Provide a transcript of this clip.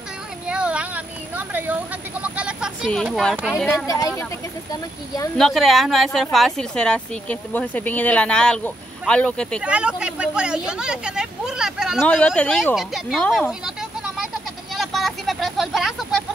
Miedo dan a mi nombre, yo gente como que el exorcismo. Sí, jugar con Hay gente que se está maquillando. No creas, no ha de ser fácil ser así, que vos estés bien y de la nada algo que te... A lo que, pues, yo no es que no es burla, pero no, yo te digo, no. Y no tengo que una maestra que tenía la para así me prestó el brazo, pues.